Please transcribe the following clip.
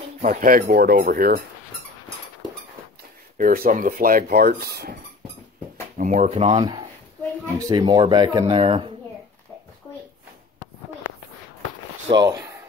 My pegboard over here. Here are some of the flag parts I'm working on. You can see more back in there. So.